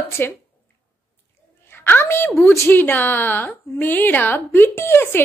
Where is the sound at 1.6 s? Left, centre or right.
Left.